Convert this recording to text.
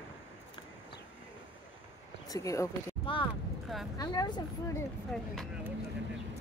To get over there. Mom, I'm nervous of food for him.